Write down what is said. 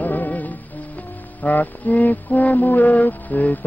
assim como eu sei.